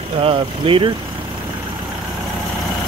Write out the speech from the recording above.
leader.